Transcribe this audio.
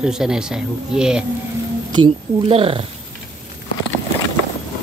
Susane sahu ye ting uler.